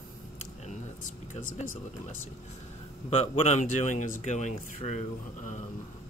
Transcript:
And that's because it is a little messy. But what I'm doing is going through.